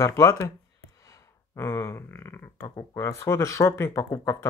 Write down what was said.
Зарплаты, покупка, расходы, шопинг, покупка.